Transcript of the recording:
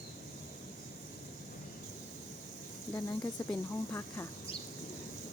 ด้านนั้นก็จะเป็นห้องพักค่ะ